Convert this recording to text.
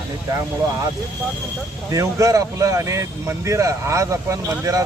आणि त्यामुळं आज देवघर आपलं आणि मंदिर, आज आपण मंदिरात.